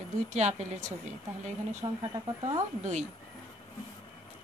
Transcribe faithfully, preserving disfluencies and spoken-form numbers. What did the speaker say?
দুইটি আপেলের ছবি। তাহলে এখানে সংখ্যাটা কত? দুই।